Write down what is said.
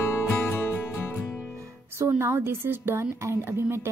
So now this is done and अभी मैं